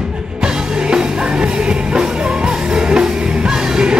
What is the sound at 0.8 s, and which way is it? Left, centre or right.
Music, right.